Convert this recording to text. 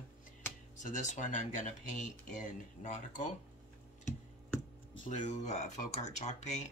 So this one I'm going to paint in nautical blue FolkArt chalk paint.